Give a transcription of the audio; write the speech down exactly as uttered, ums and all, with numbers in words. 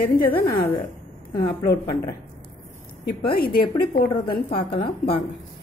தெரிஞ்சதை நான் அதை அப்லோட் பண்ணுறேன். இப்போ இது எப்படி போடுறதுன்னு பார்க்கலாம் வாங்க.